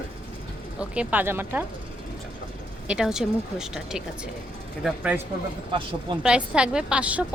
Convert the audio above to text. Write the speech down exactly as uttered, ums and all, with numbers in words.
ওকে, পাজামাটা, এটা হচ্ছে মুখোশটা, ঠিক আছে। এটা প্রাইস পড়বে পাঁচশো পঞ্চাশ। প্রাইস থাকবে পাঁচশো।